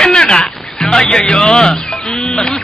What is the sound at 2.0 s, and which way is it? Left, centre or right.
Bird, centre.